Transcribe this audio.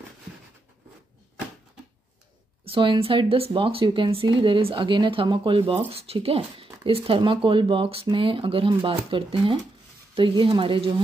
So inside this box you can see there is again a thermocol box, ठीक है। इस thermocol box में अगर हम बात करते हैं तो ये हमारे जो हैं।